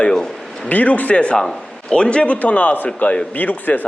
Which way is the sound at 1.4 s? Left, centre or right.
Centre.